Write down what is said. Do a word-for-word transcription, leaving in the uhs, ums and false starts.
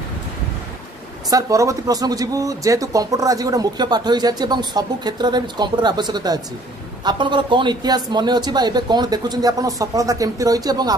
Sir, ପରବର୍ତ୍ତୀ ପ୍ରଶ୍ନକୁ ଯିବୁ। ଯେହେତୁ କମ୍ପ୍ୟୁଟର ଆଜି ଗୋଟେ ମୁଖ୍ୟ ପାଠ ହୋଇସାରିଛି ଏବଂ ସବୁ କ୍ଷେତ୍ରରେ କମ୍ପ୍ୟୁଟର ଆବଶ୍ୟକତା ଅଛି, ଆପଣଙ୍କର କ'ଣ ଇତିହାସ ମନେ ଅଛି ବା ଏବେ କ'ଣ ଦେଖୁଛନ୍ତି ଆପଣ, ସଫଳତା କେମିତି ରହିଛି ଏବଂ?